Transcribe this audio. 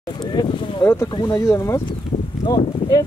Esto es como una ayuda nomás. No,